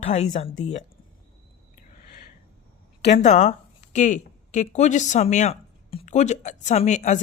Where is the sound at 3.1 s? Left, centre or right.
Left.